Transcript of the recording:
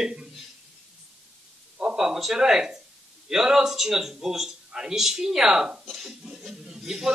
Ôpa, mŏcie recht. Jŏ rŏd wcinŏcz wuszt, ale niy świnia. Niy.